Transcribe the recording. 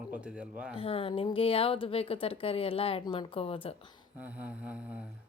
ಮಾಡ್ಕೊತಿದ್ಯಲ್ವಾ? ಹಾಂ, ನಿಮಗೆ ಯಾವುದು ಬೇಕು ತರಕಾರಿ ಎಲ್ಲ ಆ್ಯಡ್ ಮಾಡ್ಕೋಬೋದು. ಹಾಂ ಹಾಂ ಹಾಂ ಹಾಂ.